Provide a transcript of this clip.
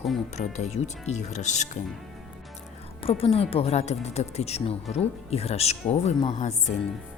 Якому продають іграшки. Пропоную пограти в дидактичну гру "Іграшковий магазин".